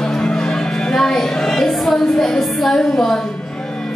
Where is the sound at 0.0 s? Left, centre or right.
Centre.